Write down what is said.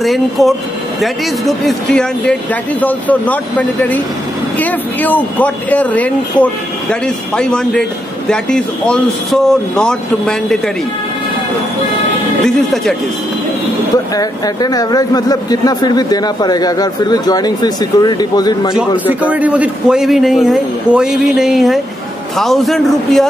Raincoat, that is rupees 300, that is also not mandatory. If you got a raincoat, that is 500, that is also not mandatory. This is the charges. तो eight an average मतलब कितना फिर भी देना पड़ेगा अगर फिर भी joining fees, security deposit money? Security deposit कोई भी नहीं है, कोई भी नहीं है। 1000 रुपया।